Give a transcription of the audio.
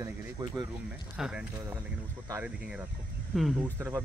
के लिए कोई कोई रूम में उसका रेंट थोड़ा ज़्यादा, लेकिन उसको तारे दिखेंगे रात को। तो उस तरफ।